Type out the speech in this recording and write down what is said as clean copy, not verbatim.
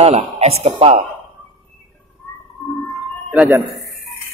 Nah, es kepal. Ini aja.